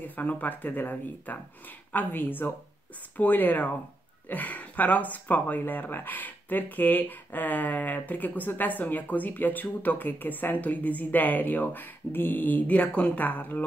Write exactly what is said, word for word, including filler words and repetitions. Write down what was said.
Che fanno parte della vita. Avviso, spoilerò, farò spoiler perché, eh, perché questo testo mi è così piaciuto che, che sento il desiderio di, di raccontarlo.